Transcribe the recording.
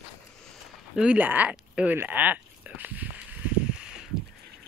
Hola, hola.